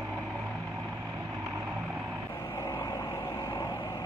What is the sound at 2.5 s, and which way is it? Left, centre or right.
Vehicle, left.